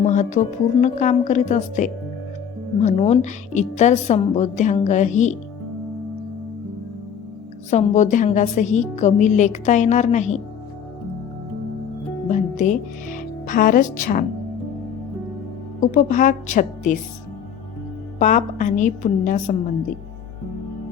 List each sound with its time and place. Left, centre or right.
0.0 s music: centre
0.8 s a woman's voice: centre
7.7 s a woman's voice: centre
12.3 s a woman's voice: centre
15.8 s a woman's voice: centre
18.2 s a woman's voice: centre